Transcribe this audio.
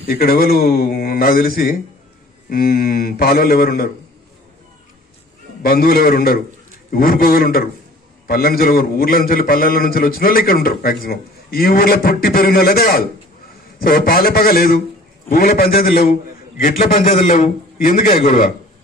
ఇక్కడ ఎవరు నాకు తెలిసి పాలోళ్ళు ఎవరు ఉండరు, బంధువులు ఎవరు ఉండరు, ఊరుకోగలు ఉంటారు. పల్లె నుంచి ఊర్ల నుంచి పల్లెల నుంచి వచ్చిన వాళ్ళు ఇక్కడ ఉంటారు మాక్సిమం. ఈ ఊర్లో పుట్టి పెరిగిన వాళ్ళు అయితే కాదు. సో పాలెపగ లేదు, భూముల పంచాయతీలు లేవు, గిట్ల పంచాయతీలు లేవు, ఎందుకే గొడవ?